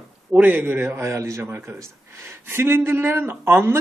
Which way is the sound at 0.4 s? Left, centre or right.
Right.